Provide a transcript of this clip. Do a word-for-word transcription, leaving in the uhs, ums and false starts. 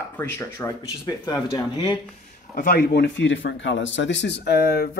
Pre-stretch rope, which is a bit further down here, available in a few different colours. So this is a